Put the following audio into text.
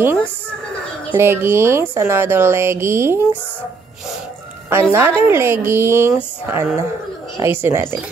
Leggings, another leggings, another leggings, ano, ayusin natin.